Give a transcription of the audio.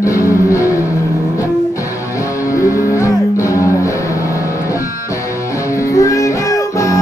Bring you my